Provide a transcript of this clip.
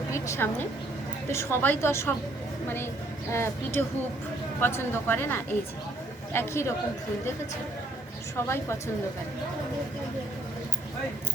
পিঠ সামনে। তো সবাই তো আর সব মানে পিঠে হুক পছন্দ করে না। এই যে একই রকম ফুল দেখেছেন, সবাই পছন্দ করে।